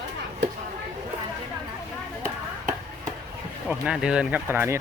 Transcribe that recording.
โอ้น่าเดินครับตลาดนี้